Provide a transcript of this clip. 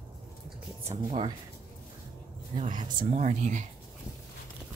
Let's get some more. I know I have some more in here.